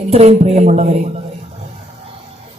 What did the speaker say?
എത്രയും പ്രിയമുള്ളവരെ.